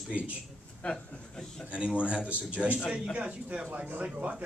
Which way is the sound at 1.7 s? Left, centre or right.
Right.